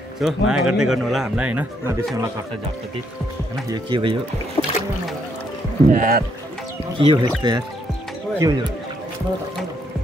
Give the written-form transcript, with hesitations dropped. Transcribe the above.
सो माया गर्दै गर्नु होला हामीलाई होइन, नबिर्सिनु होला झट्ट झट्टति होइन। यो के हो यो यार, के हो यस्तो यार, के हो यो?